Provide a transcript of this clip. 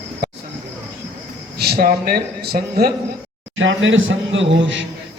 श्रामणेर संघ, श्रामणेर संघ घोष.